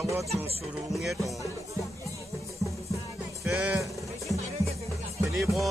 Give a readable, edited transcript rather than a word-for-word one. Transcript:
Wo chung suru ong ye tong ou. Khe tini bo.